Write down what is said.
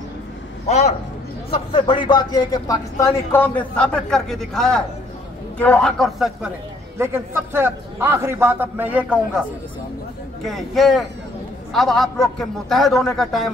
और सबसे बड़ी बात यह है कि पाकिस्तानी कौम ने साबित करके दिखाया है कि वो हक और सच पर है। लेकिन सबसे आखिरी बात अब मैं ये कहूंगा कि ये अब आप लोग के मुत्तहिद होने का टाइम।